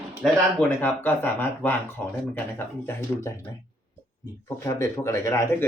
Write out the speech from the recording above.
และด้านบนนะครับก็สามารถวางของได้เหมือนกันนะครับ ที่จะให้ดูจะเห็นไหม นี่พวกแท็บเล็ตพวกอะไรก็ได้ถ้าเกิด